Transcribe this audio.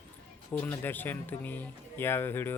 पूर्ण दर्शन तुम्ही या व्हिडिओ.